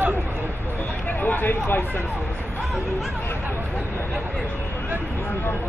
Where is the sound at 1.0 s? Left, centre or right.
Left.